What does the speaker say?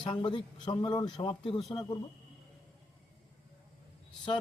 সাংবাদিক সম্মেলন সমাপ্তি ঘোষণা করব। স্যার।